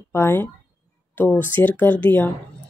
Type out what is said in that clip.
पाएँ तो शेयर कर दिया।